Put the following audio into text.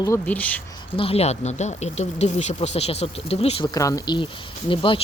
Було більш наглядно. Да? Я дивлюся, просто зараз от дивлюсь в екран і не бачу.